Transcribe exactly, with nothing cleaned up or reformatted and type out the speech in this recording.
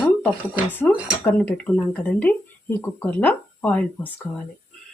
పప్పు కోసం కుక్కర్ని పెట్టుకున్నాం కదండి, ఈ కుక్కర్లో ఆయిల్ పోసుకోవాలి.